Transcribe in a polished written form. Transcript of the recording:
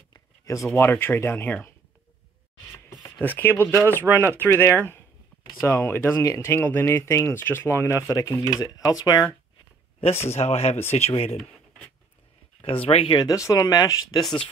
is the water tray down here. This cable does run up through there, so it doesn't get entangled in anything. It's just long enough that I can use it elsewhere. This is how I have it situated. Because right here, this little mesh, this is